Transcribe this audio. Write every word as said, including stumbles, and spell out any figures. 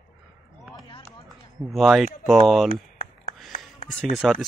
White ball. इसी के साथ।